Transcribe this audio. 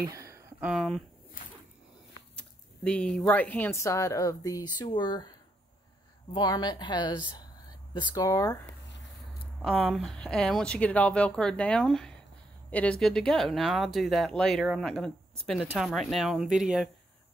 The right-hand side of the sewer varmint has the scar. And once you get it all Velcroed down, it is good to go. Now, I'll do that later. I'm not going to spend the time right now on video.